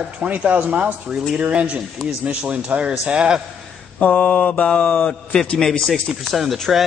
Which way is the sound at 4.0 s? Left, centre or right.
Left.